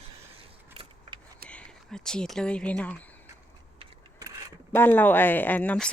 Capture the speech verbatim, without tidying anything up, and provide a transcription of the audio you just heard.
มาฉีดเลยพี่น้อง บ้านเราไอ้ไอ้น้ำ